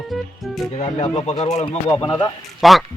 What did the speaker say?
ठेकेदारले आपला पगार वाढवून मग आपण आता.